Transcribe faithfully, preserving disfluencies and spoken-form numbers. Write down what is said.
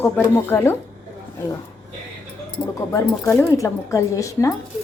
కొబ్బరి ముక్కలు, ఇగో మూడు కొబ్బరి ముక్కలు ఇట్లా ముక్కలు చేసిన.